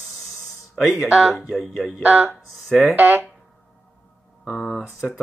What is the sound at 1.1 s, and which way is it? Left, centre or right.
Speech, centre.